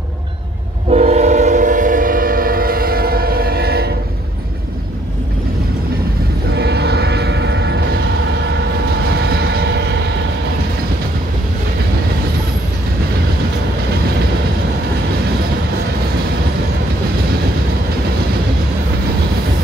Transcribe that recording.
(no speech)